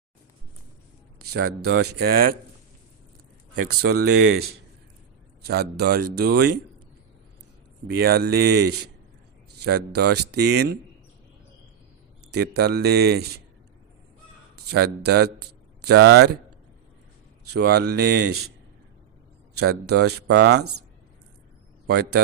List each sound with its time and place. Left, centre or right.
1.2 s speech: right
3.8 s speech: right
7.9 s speech: right
12.3 s speech: right
14.7 s speech: right
17.5 s speech: right
19.9 s speech: right
21.8 s speech: right